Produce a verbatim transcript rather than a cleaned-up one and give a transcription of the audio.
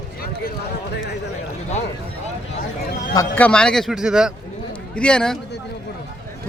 ಪಕ್ಕ ಮಾನಿಗೆ ಸ್ವೀಟ್ಸ್ ಇದು. ಇದೇನು?